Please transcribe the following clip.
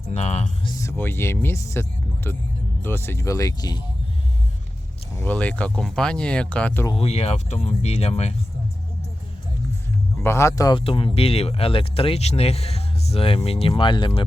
На своє місце. Тут досить велика компанія, яка торгує автомобілями. Багато автомобілів електричних з мінімальними.